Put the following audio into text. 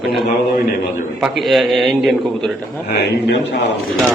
কোনো দামাদামি নেই মাঝে ভাই। ইন্ডিয়ান কবুতর এটা? হ্যাঁ, ইন্ডিয়ান।